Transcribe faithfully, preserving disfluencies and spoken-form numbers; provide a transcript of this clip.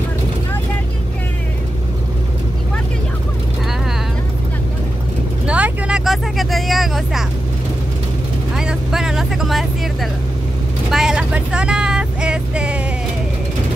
Porque soy alguien que, igual que yo, pues. Ajá. No, es que una cosa es que te digan, o sea, ay, no, bueno, no sé cómo decírtelo. Vaya, las personas, este,